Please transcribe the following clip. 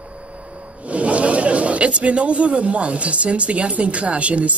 It's been over a month since the ethnic clash in the